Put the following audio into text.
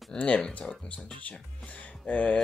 Nie wiem, co o tym sądzicie.